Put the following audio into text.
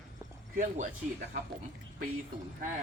เครื่องหัวฉีดนะครับผมปี 05